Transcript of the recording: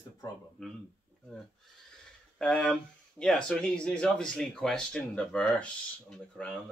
The problem. Yeah, so he's obviously questioned a verse in the Quran.